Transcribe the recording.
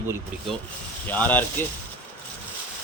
பூரி பிடிக்கும், யார் யாருக்கு?